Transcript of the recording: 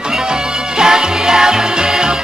Can't we have a little?